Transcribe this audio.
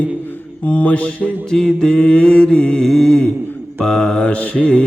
মসজিদেরই পাশে।